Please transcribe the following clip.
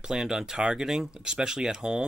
Planned on targeting, especially at home.